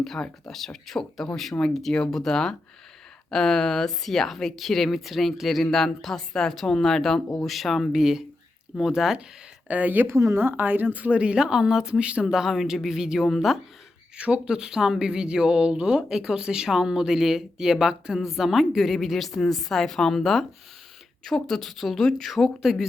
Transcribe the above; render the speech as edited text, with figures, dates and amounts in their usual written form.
Arkadaşlar çok da hoşuma gidiyor bu da. Siyah ve kiremit renklerinden, pastel tonlardan oluşan bir model. Yapımını ayrıntılarıyla anlatmıştım daha önce bir videomda. Çok da tutan bir video oldu. Ekose şal modeli diye baktığınız zaman görebilirsiniz sayfamda. Çok da tutuldu. Çok da güzel.